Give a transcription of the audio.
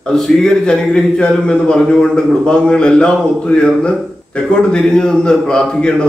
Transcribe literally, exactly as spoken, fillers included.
അത് സ്വീകരിച്ച് അനുഗ്രഹിച്ചാലും എന്ന് പറഞ്ഞുകൊണ്ട് കുടുംബാംഗങ്ങളെല്ലാം ഒത്തുചേർന്ന് തെക്കോട്ട് തിരിഞ്ഞു നിന്ന് പ്രാർത്ഥിക്കേണ്ടത്.